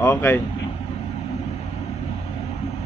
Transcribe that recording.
Okay.